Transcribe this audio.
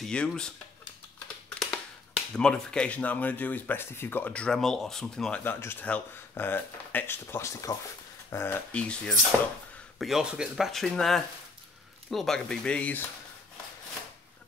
To use. The modification that I'm going to do is best if you've got a Dremel or something like that, just to help etch the plastic off easier and stuff. But you also get the battery in there, a little bag of BBs.